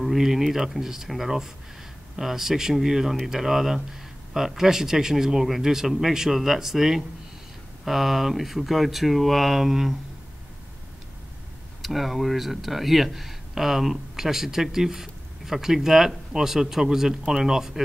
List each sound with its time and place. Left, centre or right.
0.0 s speech: centre
11.8 s speech: centre